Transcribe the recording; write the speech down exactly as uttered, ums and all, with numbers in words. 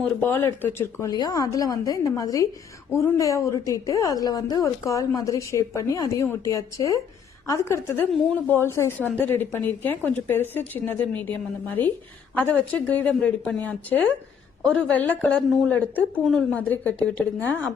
ஒரு பால் எடுத்து வச்சிருக்கோம் இல்லையா, அதில் வந்து இந்த மாதிரி உருண்டையாக உருட்டிட்டு அதில் வந்து ஒரு கால் மாதிரி ஷேப் பண்ணி அதையும் ஒட்டியாச்சு. அதுக்கு அடுத்தது மூணு பால் சைஸ் வந்து ரெடி பண்ணியிருக்கேன். கொஞ்சம் பெருசு, சின்னது, மீடியம் அந்த மாதிரி. அதை வச்சு கிரீடம் ரெடி பண்ணியாச்சு. ஒரு வெள்ளை கலர் நூல் எடுத்து பூநூல் மாதிரி கட்டி விட்டுடுங்க.